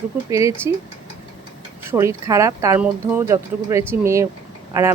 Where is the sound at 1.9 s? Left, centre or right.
Centre.